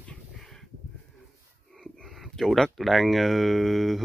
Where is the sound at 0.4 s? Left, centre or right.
Centre.